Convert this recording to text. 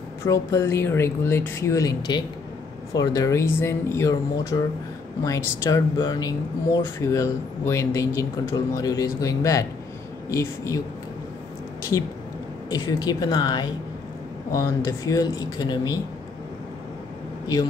Properly regulate fuel intake, for the reason your motor might start burning more fuel when the engine control module is going bad. If you keep an eye on the fuel economy, you